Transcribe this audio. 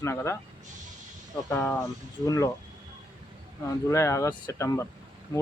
కదా, ఒక జూన్లో, July, August, September.